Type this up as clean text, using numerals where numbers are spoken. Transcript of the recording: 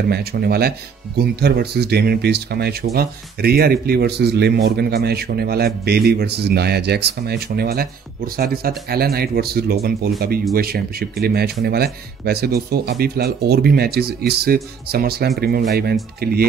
Match होने वाला है। Gunther versus Damien priest का मैच होगा, Rhea Ripley versus Liv Morgan का मैच होने वाला है, बेली वर्सेस नाया जैक्स का मैच होने वाला है और साथ ही साथ LA Knight versus Logan Paul का भी यूएस चैंपियनशिप के लिए मैच होने वाला है। वैसे दोस्तों अभी फिलहाल और भी मैचेस इस summer slam premium live event के लिए